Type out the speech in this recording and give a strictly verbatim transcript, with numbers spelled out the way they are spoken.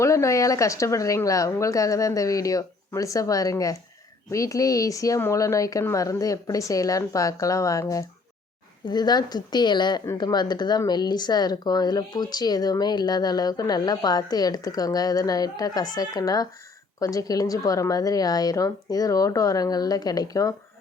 மூல நோயால் கஷ்டப்படுறீங்களா? உங்களுக்காக தான் இந்த வீடியோ, முழுசாக பாருங்கள். வீட்லேயே ஈஸியாக மூல நோய்க்கான மருந்து எப்படி செய்யலான்னு பார்க்கலாம் வாங்க. இதுதான் துத்தி இலை. இந்த மாதிரி தான் மெல்லிசாக இருக்கும். இதில் பூச்சி எதுவுமே இல்லாத அளவுக்கு நல்லா பார்த்து எடுத்துக்கோங்க. இதை நைட்டாக கசக்குனா கொஞ்சம் கிழிஞ்சு போகிற மாதிரி ஆயிரும். இது ரோட்டு ஓரங்களில் கிடைக்கும்.